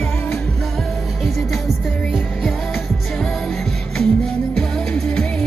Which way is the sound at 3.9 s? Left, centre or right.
Centre.